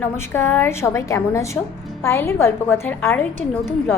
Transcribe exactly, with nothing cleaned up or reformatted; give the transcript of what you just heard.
নমস্কার, সবাই কেমন আছো? পায়েলের গল্পকথার আরও একটি নতুন ব্লগ।